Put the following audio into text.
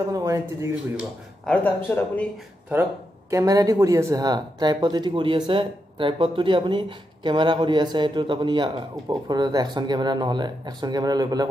আপোনাৰ 180 ডিগ্ৰী ঘূৰিব। আৰু তাৰপিছত আপুনি ধৰক কেমেৰাদি কৰি আছে, হা, ট্ৰাইপডেদি কৰি আছে, ট্ৰাইপডটো দি আপুনি কেমেৰা কৰি আছে, এইটোত আপুনি ওপৰত একশ্যন কেমেৰা নহ'লে একশ্যন কেমেৰা লৈ পেলাই।